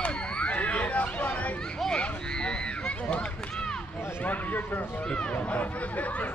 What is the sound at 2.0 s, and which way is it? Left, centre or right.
Run, centre.